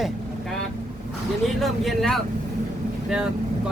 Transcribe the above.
อากาศเดี๋ยวนี้เริ่มเย็นแล้ว แต่ก่อน